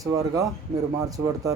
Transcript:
వారుగా మీరు మార్చబడతారు.